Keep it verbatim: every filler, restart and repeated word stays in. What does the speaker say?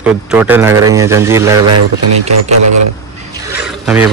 तो चोटें लग रही हैं, जंजीर लग रहा है, पता नहीं क्या क्या लग रहा है। अब ये।